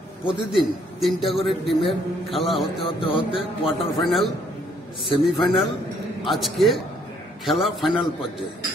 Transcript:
প্রতিদিন তিনটা করে টিমের খেলা হতে হতে হতে quarter final, semifinal, আজকে খেলা ফাইনাল পর্যায়ে।